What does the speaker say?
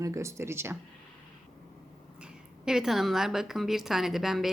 Göstereceğim. Evet hanımlar, bakın bir tane de ben